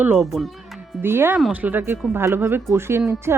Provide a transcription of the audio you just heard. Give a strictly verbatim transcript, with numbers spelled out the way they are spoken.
লবণ দিয়ে মশলাটাকে খুব ভালোভাবে কষিয়ে নিচ্ছি।